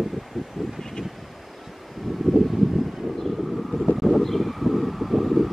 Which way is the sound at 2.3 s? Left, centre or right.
Centre.